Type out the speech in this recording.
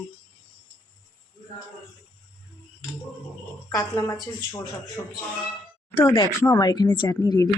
কাতলা মাছের ঝোল, সব সবজি। তো দেখো আমার এখানে চাটনি রেডি।